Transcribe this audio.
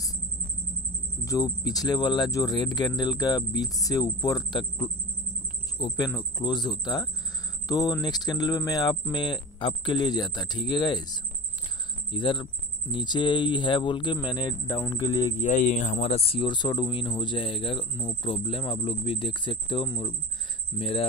जो पिछले वाला जो रेड कैंडल का बीच से ऊपर तक ओपन क्लोज होता तो नेक्स्ट कैंडल में मैं आपके लिए जाता, ठीक है गाइस। इधर नीचे ही है बोल के मैंने डाउन के लिए किया। ये हमारा sure shot win हो जाएगा, नो प्रॉब्लम। आप लोग भी देख सकते हो मेरा।